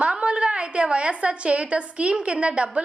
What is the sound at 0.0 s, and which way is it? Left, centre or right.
A woman's voice, right.